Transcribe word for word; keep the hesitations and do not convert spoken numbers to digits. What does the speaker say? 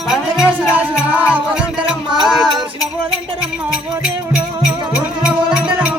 బండకేసి రాసిన ఓదంటరమ్మా. అది తూర్చిన పోదంటారమ్మా ఓ దేవుడు. తూర్చిన ఓదంటరమ్మా.